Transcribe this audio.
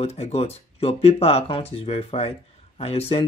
I got. Your PayPal account is verified and your send.